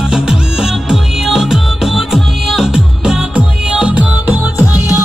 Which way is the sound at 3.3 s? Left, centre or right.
Right.